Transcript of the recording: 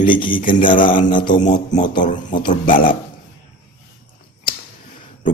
Memiliki kendaraan atau motor balap.